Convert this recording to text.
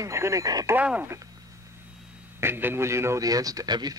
Going to explode. And then will you know the answer to everything?